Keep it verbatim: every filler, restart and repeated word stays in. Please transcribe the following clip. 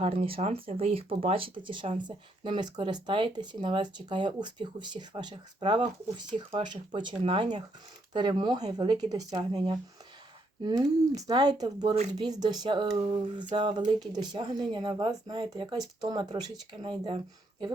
Гарні шанси, ви їх побачите, ті шанси, ними скористаєтесь, і на вас чекає успіх у всіх ваших справах, у всіх ваших починаннях, перемоги, великі досягнення. Знаєте, в боротьбі з дося... за великі досягнення на вас, знаєте, якась втома трошечки найде. І ви